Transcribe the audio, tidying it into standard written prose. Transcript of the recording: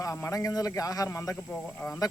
ఆ మడం గింజలకి ఆహారం అందకపోవడం.